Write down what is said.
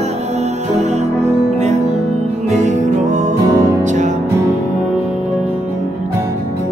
ម្នាក់នេះរងចាំ។